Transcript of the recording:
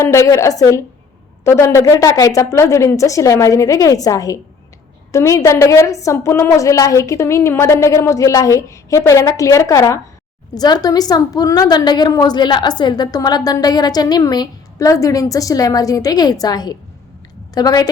दंडघेर असेल तो दंडघेर टाकायचा, प्लस 1.5 इंच शिलाई मार्जिन इथे घ्यायचं आहे. तुम्ही दंडघेर संपूर्ण मोजलेला आहे की तुम्ही निम्मा दंडघेर मोजलेला आहे हे पहिल्यांदा क्लिअर करा. जर तुम्ही संपूर्ण दंडघेर मोजलेला असेल तर तुम्हाला दंडघेराच्या निम्मे प्लस 1.5 इंच शिलाई मार्जिन इथे घ्यायचं आहे. तर बघा, इथे.